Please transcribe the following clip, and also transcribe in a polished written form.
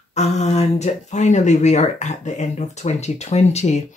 And finally, we are at the end of 2020.